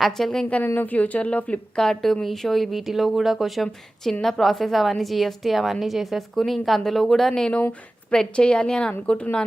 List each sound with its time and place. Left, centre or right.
0.0 s a woman's voice: centre
0.8 s speech: left
1.7 s a woman's voice: centre
8.1 s a woman's voice: centre